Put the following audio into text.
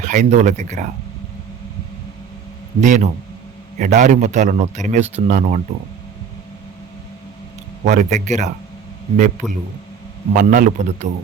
హైందవుల దగ్గర నేను ఎడారి మతాలను తరిమేస్తున్నాను అంటూ వారి దగ్గర మెప్పులు మన్నాలు పొందుతూ.